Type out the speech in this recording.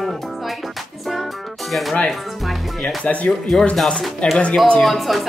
So I get to keep this now? You got it right. This is my fidget. Yep, that's yours now. So everybody's give it to you. Oh, I'm so excited.